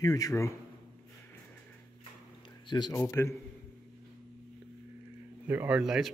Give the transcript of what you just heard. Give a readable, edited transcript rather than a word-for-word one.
Huge room. Just open. There are lights.